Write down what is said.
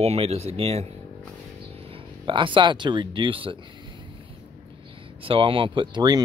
4 meters again. But I decided to reduce it. So I'm gonna put 3